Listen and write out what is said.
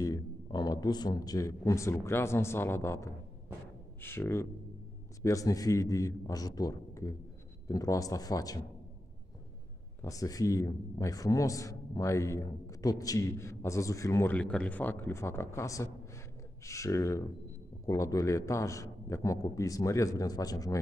Am adus-o, cum se lucrează în sala dată și sper să ne fie de ajutor, că pentru asta facem. Ca să fie mai frumos, mai tot ce ați văzut filmările care le fac, le fac acasă și acolo la doilea etaj. De acum copiii se măresc, vrem să facem și noi.